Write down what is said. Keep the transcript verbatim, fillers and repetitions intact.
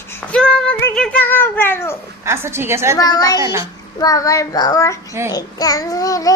তুমি আমাদেরকে তাকাও কেন? আচ্ছা ঠিক আছে, তুমি বাবাই তাকায় না। বাবাই বাবা। হ্যাঁ। এখানে।